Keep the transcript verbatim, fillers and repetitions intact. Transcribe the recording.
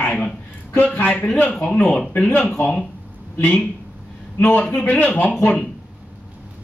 ายก่อน เครือข่ายเป็นเรื่องของ node เป็นเรื่องของ link node คือเป็นเรื่องของคน